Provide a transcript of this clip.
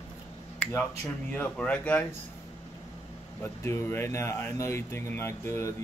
Y'all cheer me up, alright, guys? But dude, right now, I know you're thinking like, dude,